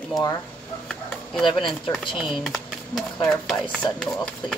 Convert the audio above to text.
More. 11 and 13. Clarify sudden wealth, please.